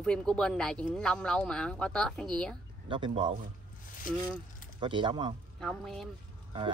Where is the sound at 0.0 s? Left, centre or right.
Centre.